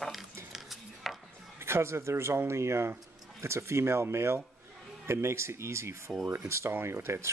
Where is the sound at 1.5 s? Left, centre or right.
Right.